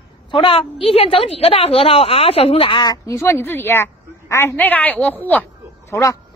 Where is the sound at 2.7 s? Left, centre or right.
Left.